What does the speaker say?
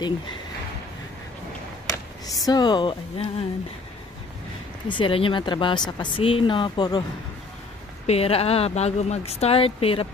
So, ayan. Kasi alam niyo, matrabaho sa casino, puro pera, bago mag-start, pera.